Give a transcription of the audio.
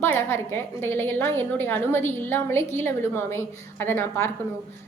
அழகாக இருக்கேன். இந்த இலையெல்லாம் என்னுடைய அனுமதி இல்லாமலே கீழே விழுமாமே, அதை நான் பார்க்கணும்.